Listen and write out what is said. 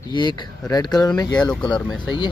ये एक red colour में, येलो कलर में, सही है।